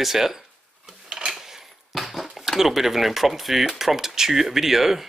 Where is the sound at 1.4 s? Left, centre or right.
Centre.